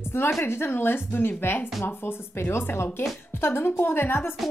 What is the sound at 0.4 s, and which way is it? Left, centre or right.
A woman's voice, left.